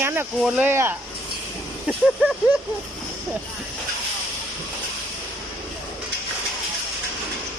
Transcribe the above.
งั้นอะโกรธเลยอ่ะ